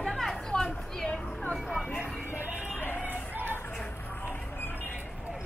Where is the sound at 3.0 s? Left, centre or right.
Right.